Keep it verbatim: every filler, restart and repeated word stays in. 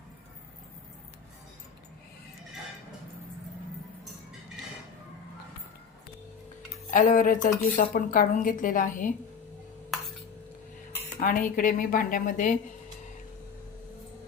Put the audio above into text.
ॲलोवेराचा juice आपण काढून घेतलेला आहे आणि इकडे मी भांड्यामध्ये.